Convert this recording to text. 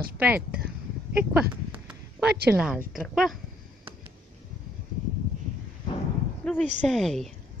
Aspetta. E qua. Qua c'è l'altra, qua. Dove sei?